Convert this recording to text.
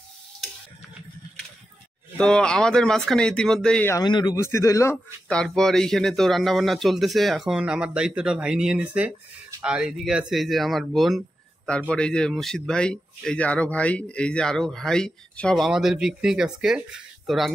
তো আমাদের মাঝখানে ইতিমধ্যেই আমিনুর উপস্থিত হইলো। তারপর এইখানে তো রান্না বান্না চলতেছে, এখন আমার দায়িত্বটা ভাই নিয়ে নিছে। আর এদিকে আছে এই যে আমার বোন, তারপর এই যে মুর্শিদ ভাই, এই যে আরো ভাই, এই যে আরো ভাই, সব আমাদের পিকনিক আজকে। তো রান্না।